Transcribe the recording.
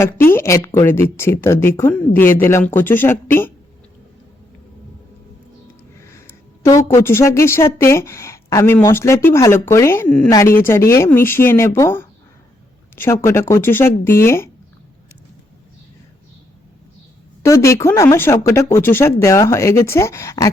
শাকটি add করে দিচ্ছি। তো দেখুন, দিয়ে দিলাম কচু শাকটি। তো কচু শাকের সাথে আমি মশলাটি ভালো করে নাড়িয়ে চাড়িয়ে মিশিয়ে নেব সবকটা কচু শাক দিয়ে। তো দেখুন, আমার সবকটা কচু শাক দেওয়া হয়ে গেছে।